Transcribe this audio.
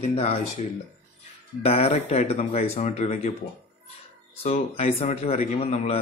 ഇതിന്റെ ആവശ്യമില്ല. ഡയറക്റ്റ് ആയിട്ട് നമുക്ക് ഐസോമെട്രിയിലേക്ക് പോകാം. സോ ഐസോമെട്രി വരയ്ക്കുമ്പോൾ നമ്മൾ